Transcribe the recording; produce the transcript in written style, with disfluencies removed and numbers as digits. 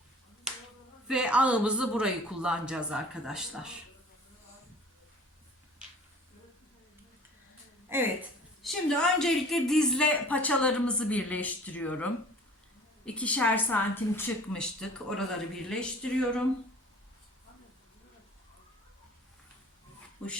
Ve ağımızı burayı kullanacağız arkadaşlar. Evet. Şimdi öncelikle dizle paçalarımızı birleştiriyorum. İkişer santim çıkmıştık. Oraları birleştiriyorum. Bu